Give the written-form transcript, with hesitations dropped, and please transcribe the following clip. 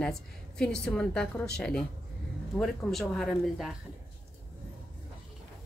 Finition ما نذاكروش عليه. نوريكم جوهره من الداخل.